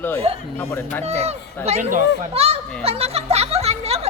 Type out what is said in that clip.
เลยเฮาบ่ได้ตัดแกง ก็เป็นดอกก่อน แม่น ไปมาคำถามมาหันแล้ว